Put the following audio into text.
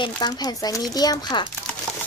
ปังแผ่นไซส์ medium ค่ะ